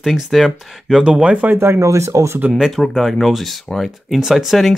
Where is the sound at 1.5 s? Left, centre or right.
Right.